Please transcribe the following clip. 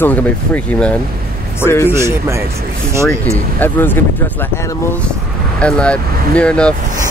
One's gonna be freaky, man. Freaky shit, mate. Freaky. Freaky. Everyone's gonna be dressed like animals and like near enough.